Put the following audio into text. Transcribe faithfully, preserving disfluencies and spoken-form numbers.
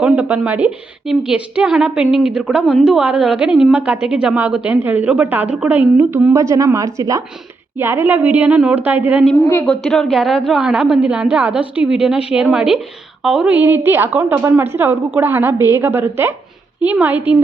Account open ಮಾಡಿ, ನಿಮ್ಗೆ ಎಷ್ಟೇ ಹಣ ಪೆಂಡಿಂಗ್ ಇದ್ದರೂ ಕೂಡ ಒಂದು ವಾರದೊಳಗಡೆ ನಿಮ್ಮ ಖಾತೆಗೆ ಜಮಾ ಆಗುತ್ತೆ ಅಂತ ಹೇಳಿದರು. ಬಟ್ ಆದರೂ ಕೂಡ ಇನ್ನೂ ತುಂಬ ಜನ ಮಾಡಿಸಿಲ್ಲ. ಯಾರೆಲ್ಲ ವೀಡಿಯೋನ ನೋಡ್ತಾ ಇದ್ದೀರಾ, ನಿಮಗೆ ಗೊತ್ತಿರೋರ್ಗೆ ಯಾರಾದರೂ ಹಣ ಬಂದಿಲ್ಲ ಅಂದರೆ ಆದಷ್ಟು ಈ ವಿಡಿಯೋನ ಶೇರ್ ಮಾಡಿ. ಅವರು ಈ ರೀತಿ ಅಕೌಂಟ್ ಓಪನ್ ಮಾಡಿಸಿದ್ರೆ ಅವ್ರಿಗೂ ಕೂಡ ಹಣ ಬೇಗ ಬರುತ್ತೆ. ಈ ಮಾಹಿತಿಯಿಂದ.